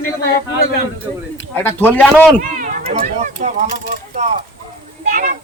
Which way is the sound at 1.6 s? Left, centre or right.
Centre.